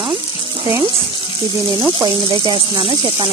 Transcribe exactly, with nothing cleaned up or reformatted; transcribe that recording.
Friends, ఇది నేను పొయ్యి మీద చేస్తున్నాను చెప్పాను.